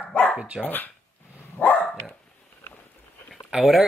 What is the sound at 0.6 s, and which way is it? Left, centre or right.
Speech, left.